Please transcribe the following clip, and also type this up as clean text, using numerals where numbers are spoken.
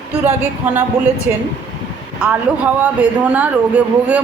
মৃত্যুর আগে খনা বলেছেন, আলো হাওয়া বেদনা রোগে ভোগে।